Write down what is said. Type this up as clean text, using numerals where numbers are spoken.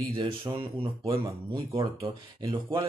Lieder son unos poemas muy cortos en los cuales